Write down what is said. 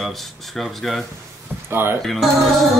Scrubs guy. All right.